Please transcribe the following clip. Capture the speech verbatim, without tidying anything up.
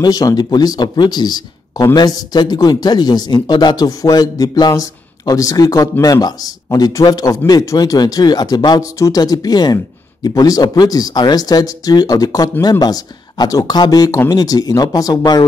The police operatives commenced technical intelligence in order to foil the plans of the secret cult members. On the twelfth of May twenty twenty-three at about two thirty p m, the police operatives arrested three of the cult members at Okabe community in Upper Sokponba.